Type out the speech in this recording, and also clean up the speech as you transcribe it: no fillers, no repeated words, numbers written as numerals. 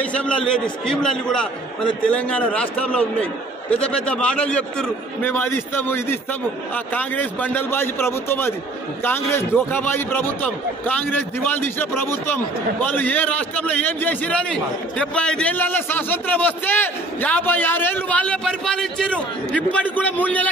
దేశంలో లేని స్కీమ్లన్నీ కూడా మన తెలంగాణ రాష్ట్రంలో ఉన్నాయి. పెద్ద పెద్ద మాటలు చెప్తుర్రు, మేము అది ఇస్తాము ఇది ఇస్తాము. ఆ కాంగ్రెస్ బండల్బాజీ ప్రభుత్వం, అది కాంగ్రెస్ దోఖాబాజీ ప్రభుత్వం, కాంగ్రెస్ దివాళ తీసిన ప్రభుత్వం. వాళ్ళు ఏ రాష్ట్రంలో ఏం చేసిరని 75 ఏళ్లలో స్వాతంత్రం వస్తే 56 ఏళ్ళు వాళ్ళే పరిపాలించారు. ఇప్పటికి కూడా 3 నెలల.